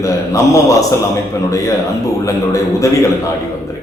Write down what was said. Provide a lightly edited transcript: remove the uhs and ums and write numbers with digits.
இந்த நம்ம வாசல் அமைப்பினுடைய அன்பு உள்ளங்களுடைய உதவிகளை நாடி வந்திருக்கு.